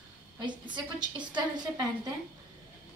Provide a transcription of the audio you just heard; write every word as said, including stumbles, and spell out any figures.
इसे कुछ इस तरह से पहनते हैं।